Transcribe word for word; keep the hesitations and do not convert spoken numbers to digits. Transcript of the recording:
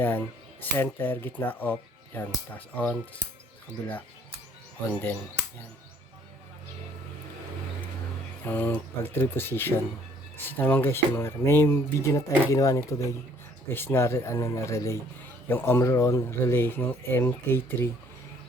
Yan. Center, gitna, off. Yan. Tapos on, tapos kabila, on din. Yan. Yung pag three position. Kasi naman guys, yung mga, may video na tayo ginawa nito guys, guys na ano na relay. Yung Omron relay, yung M K three.